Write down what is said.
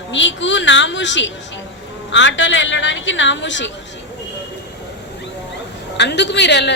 మీకు నామూషి, ఆటోలో వెళ్ళడానికి నామూషి, అందుకు మీరు వెళ్ళరు.